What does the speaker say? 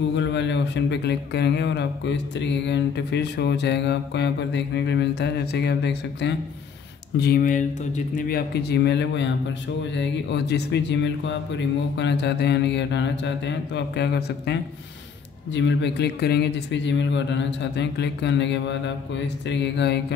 Google वाले option पे click करेंगे और आपको इस तरीके का इंटरफेस शो हो जाएगा। आपको यहाँ पर देखने के लिए मिलता है, जैसे कि आप देख सकते हैं जीमेल। तो जितनी भी आपकी जीमेल है वो यहाँ पर शो हो जाएगी। और जिस भी जीमेल को आप रिमूव करना चाहते हैं यानी कि हटाना चाहते हैं तो आप क्या कर सकते हैं, जीमेल पे क्लिक करेंगे। जिस भी जीमेल को हटाना चाहते हैं क्लिक करने के बाद आपको इस तरीके का एक